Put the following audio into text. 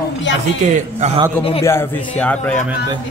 Así que, ajá, como un viaje oficial prácticamente.